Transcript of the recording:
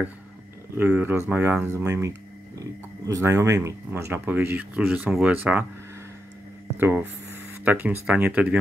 Rozmawiałem z moimi znajomymi, można powiedzieć, którzy są w USA, to w takim stanie te dwie